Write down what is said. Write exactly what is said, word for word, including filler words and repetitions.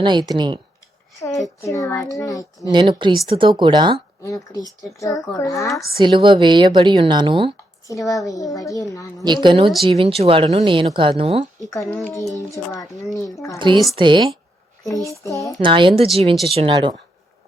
అయితిని. చచ్చిన వాడిని అయితిని. నేను క్రీస్తుతో కూడా నేను క్రీస్తుతో కూడా సిలువ వేయబడి ఉన్నాను. సిలువ వేయబడి ఉన్నాను. ఇకను జీవించువాడను నేను కాను. ఇకను జీవించువాడను నేను కాను. క్రీస్తే క్రీస్తే నాయందు జీవించుచున్నాడు.